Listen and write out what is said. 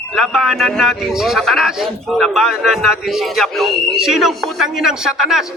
Labanan natin si Satanas, labanan natin si Diablo. Sinong putang inang Satanas?